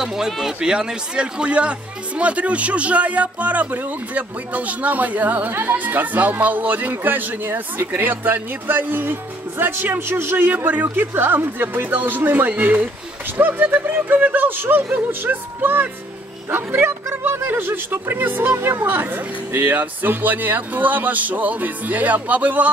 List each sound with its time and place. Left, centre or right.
0.0 s a man's voice: centre; by 10.3 s right
10.3 s a man's voice: right